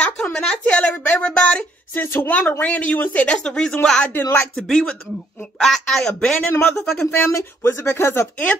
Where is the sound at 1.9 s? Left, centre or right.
Left; by 4.0 s centre.